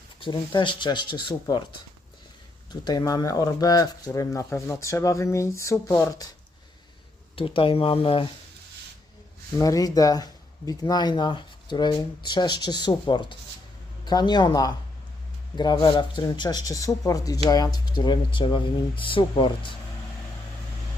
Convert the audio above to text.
W którym też trzeszczy suport. Tutaj mamy Orbę, w którym na pewno trzeba wymienić suport. Tutaj mamy Meridę Big Nine'a, w której trzeszczy suport. Canyona Gravela, w którym trzeszczy suport, i Giant, w którym trzeba wymienić suport.